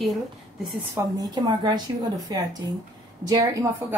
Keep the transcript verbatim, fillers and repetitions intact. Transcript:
This is for me. Come on, girl, she will go do fair thing. Jerry, him a forgot.